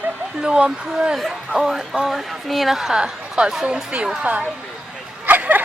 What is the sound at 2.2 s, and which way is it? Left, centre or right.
A woman's voice, centre.